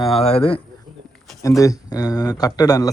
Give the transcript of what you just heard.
അതായത് എന്ത് കട്ടിടാനുള്ള.